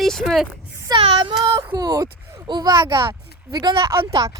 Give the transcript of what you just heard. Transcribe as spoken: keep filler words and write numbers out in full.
Mieliśmy samochód! Uwaga! Wygląda on tak.